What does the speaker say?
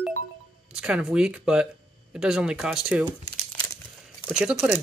It's kind of weak, but it does only cost 2. But you have to put a